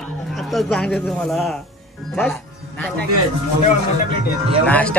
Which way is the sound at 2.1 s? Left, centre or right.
Centre.